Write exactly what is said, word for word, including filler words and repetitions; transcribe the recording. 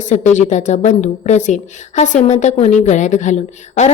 सत्यजिताचा बंधू प्रसेन हा स्यमंतक मणी गळ्यात घालून.